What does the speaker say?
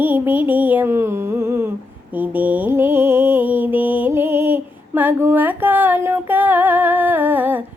బిడియం. ఇదేలే ఇదేలే మగువ కానుక.